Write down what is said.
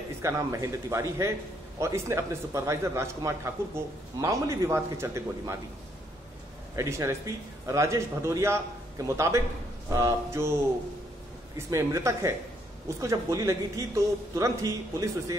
इसका नाम महेंद्र तिवारी है और इसने अपने सुपरवाइजर राजकुमार ठाकुर को मामूली विवाद के चलते गोली मार दी। एडिशनल एसपी राजेश भदौरिया के मुताबिक जो इसमें मृतक है उसको जब गोली लगी थी तो तुरंत ही पुलिस उसे